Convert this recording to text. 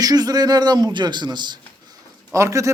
500 liraya nereden bulacaksınız? Arka